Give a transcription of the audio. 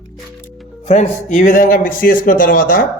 Friends, ఈ విధంగా mix చేసుకున్న తర్వాత.